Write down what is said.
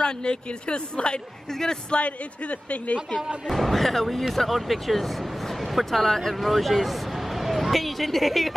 Around naked. He's going to slide. He's going to slide into the thing naked. We used our own pictures for Tala and Roger's. Change your name.